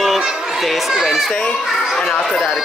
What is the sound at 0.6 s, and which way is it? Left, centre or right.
Crowd, centre.